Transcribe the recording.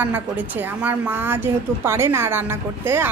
রান্না করেছে। আমার মা যেহেতু পারে না রান্না করতে।